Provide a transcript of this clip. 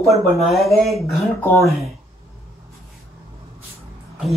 पर बनाया गया एक घन कोण है।